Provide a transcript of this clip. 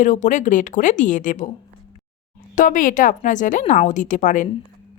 এর ওপরে গ্রেট করে দিয়ে দেব। তবে এটা আপনারা চাইলে নাও দিতে পারেন।